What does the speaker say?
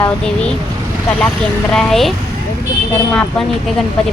गावदेवी कला केंद्र आहे. तर मग आपण इथे गणपती.